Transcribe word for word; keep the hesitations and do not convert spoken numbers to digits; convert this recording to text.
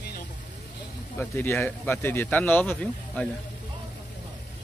Bateria, bateria tá nova, viu? Olha.